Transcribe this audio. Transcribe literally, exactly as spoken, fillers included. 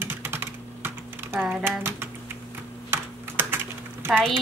빠란. 바이.